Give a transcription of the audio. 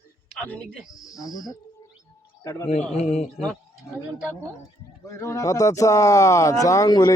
अजून एक दे. अजून टाकू. आता चांग.